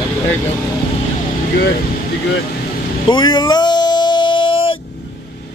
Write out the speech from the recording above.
There you go. You good? You good? Who you like?